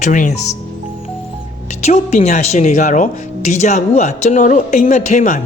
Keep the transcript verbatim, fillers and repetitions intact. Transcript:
Dreams. တချို့ပညာရှင်တွေကတော့ deja vu ကကျွန်တော်တို့အိပ်မက်ထဲမှာ။